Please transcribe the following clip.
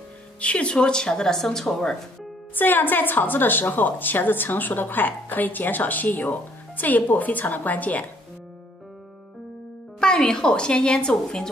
去除茄子的生臭味儿。这样在炒制的时候，茄子成熟的快，可以减少吸油，这一步非常的关键。拌匀后，先腌制5分钟。